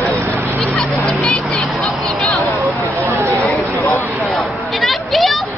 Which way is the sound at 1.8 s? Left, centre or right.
Left.